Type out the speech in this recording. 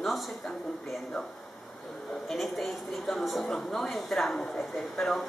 No se están cumpliendo. En este distrito nosotros no entramos desde el PRO.